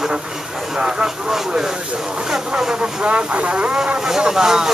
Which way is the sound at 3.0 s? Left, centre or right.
Right.